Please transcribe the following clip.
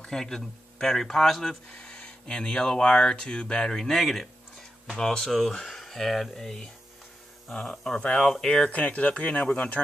Connected battery positive, and the yellow wire to battery negative. We've also had our valve air connected up here. Now we're going to turn